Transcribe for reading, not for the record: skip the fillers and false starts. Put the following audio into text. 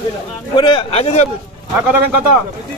করে আজ আর কত কত?